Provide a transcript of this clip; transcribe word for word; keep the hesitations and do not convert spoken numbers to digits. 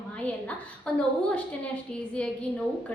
ಮಾಯಲ್ಲ. ನೋವು ಅಷ್ಟೇ, ಅಷ್ಟು ಈಸಿಯಾಗಿ ನೋವು.